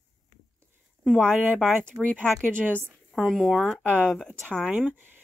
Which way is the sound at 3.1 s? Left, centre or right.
Centre.